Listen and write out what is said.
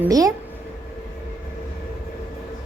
అండి.